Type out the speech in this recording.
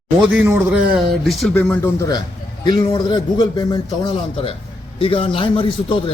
ಮೋದಿ ನೋಡಿದ್ರೆ digital payment ಅಂತಾರೆ, ಇಲ್ಲಿ ನೋಡಿದ್ರೆ ಗೂಗಲ್ ಪೇಮೆಂಟ್ ತಗೊಳಲ್ಲ ಅಂತಾರೆ. ಈಗ ನಾಯಿ ಮರಿ ಸುತ್ತೋದ್ರೆ.